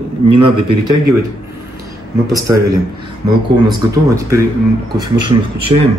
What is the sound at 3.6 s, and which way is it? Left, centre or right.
Speech, centre.